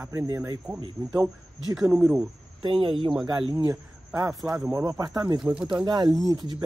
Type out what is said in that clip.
Aprendendo aí comigo. Então, dica número 1, tem aí uma galinha. Ah, Flávio, eu moro num apartamento, mas eu vou ter uma galinha aqui de